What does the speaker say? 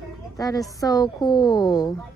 That is so cool.